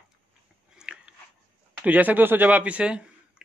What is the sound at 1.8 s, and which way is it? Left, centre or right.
Speech, right.